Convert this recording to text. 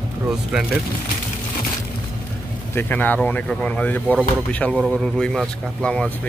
রোজ ব্র্যান্ডের। তো এখানে আরো অনেক রকমের মাছ, এই যে বড় বড় বিশাল বড় বড় রুই মাছ, কাতলা মাছ,